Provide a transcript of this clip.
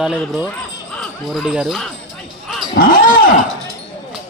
రాలేదు బ్రో బోరెడ్డి గారు. ఆ!